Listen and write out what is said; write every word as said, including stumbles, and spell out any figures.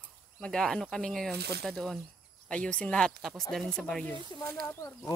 Mag-aano kami ngayon, punta doon. Ayusin lahat, tapos dalhin sa baryo.